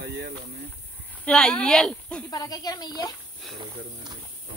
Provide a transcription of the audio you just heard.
La hiel, ¿no? La hiel. ¿Y para qué quiere mi hiel? Para hacerme.